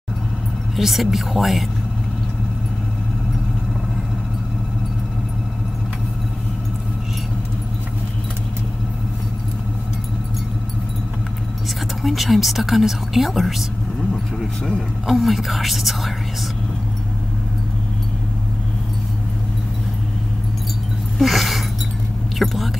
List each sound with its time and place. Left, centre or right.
0.7 s speech: centre
12.0 s speech: centre
15.0 s speech: centre
21.2 s a sound: centre
22.4 s speech: centre